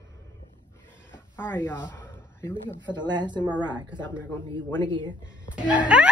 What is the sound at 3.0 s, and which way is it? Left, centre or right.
Speech, centre.